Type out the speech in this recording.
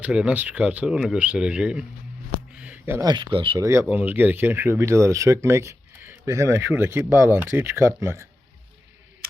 Batarya nasıl çıkartılır onu göstereceğim. Yani açtıktan sonra yapmamız gereken şu vidaları sökmek ve hemen şuradaki bağlantıyı çıkartmak.